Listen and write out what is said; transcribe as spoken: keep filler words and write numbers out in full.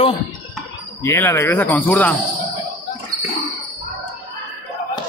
Bien, la regresa con zurda.